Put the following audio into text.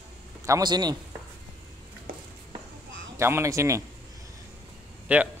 Kamu sini. Kamu naik sini. Yuk.